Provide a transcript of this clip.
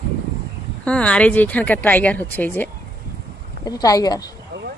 হ্যাঁ, আর এই যে এখানকার টাইগার হচ্ছে, এই যে এটা টাইগার।